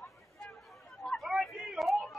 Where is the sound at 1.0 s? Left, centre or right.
Centre.